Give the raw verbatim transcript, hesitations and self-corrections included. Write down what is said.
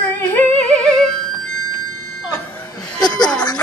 And